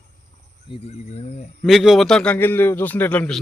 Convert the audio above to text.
ఇది మీకు మొత్తం కంకిలు చూస్తుంటే ఎట్లా అనిపిస్తుంది?